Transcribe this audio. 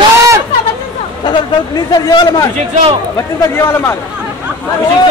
Sir sir please sir ये वाला मार। बच्चन सर ये वाला मार।